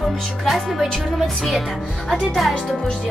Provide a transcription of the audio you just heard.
С помощью красного и черного цвета. А ты, Тая, что будешь делать?